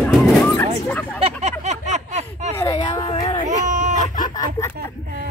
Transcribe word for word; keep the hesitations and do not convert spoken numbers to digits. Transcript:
Mira, ya va a ver.